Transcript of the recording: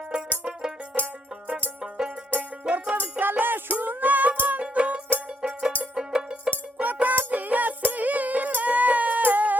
প্রথম কালে শোনা বন্ধু কথা দিয়াছিলে।